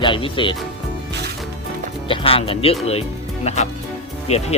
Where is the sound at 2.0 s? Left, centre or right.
Centre.